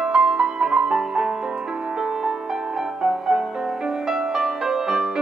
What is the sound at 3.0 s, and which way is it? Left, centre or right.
Music, centre.